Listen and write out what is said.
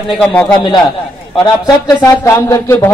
करने का मौका मिला और आप सबके साथ काम करके बहुत।